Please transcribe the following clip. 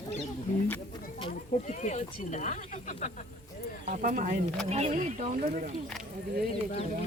పాపం ఆయన.